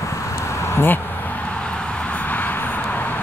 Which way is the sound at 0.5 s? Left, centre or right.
Left.